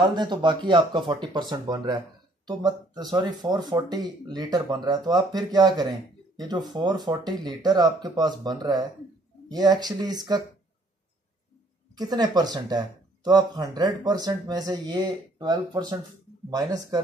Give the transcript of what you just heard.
दें तो बाकी आपका 40% बन रहा है, तो सॉरी 440 लीटर बन रहा है। तो आप फिर क्या करें, ये जो 440 लीटर आपके पास बन रहा है ये एक्चुअली इसका कितने परसेंट है, तो आप 100% में से ये 12% माइनस कर।